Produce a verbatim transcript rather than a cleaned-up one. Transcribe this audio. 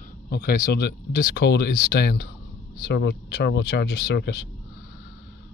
Okay, so the, this code is staying. Turbo, turbocharger circuit.